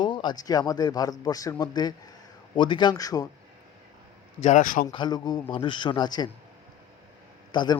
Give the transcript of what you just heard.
আজকে আমাদের ভারতবর্ষের মধ্যে অধিকাংশ যারা সংখ্যালঘু মানুষজন আছেন, তাদের।